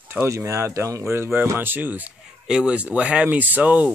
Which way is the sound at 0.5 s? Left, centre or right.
Right.